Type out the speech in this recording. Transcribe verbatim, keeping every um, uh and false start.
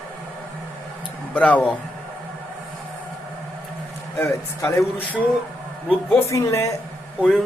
Bravo. Evet, kale vuruşu Ruud Boffin'le oyun.